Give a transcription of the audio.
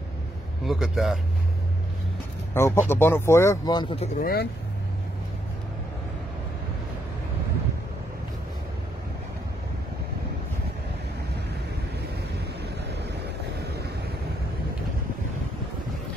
Look at that. I'll pop the bonnet for you. Mind if I take it around?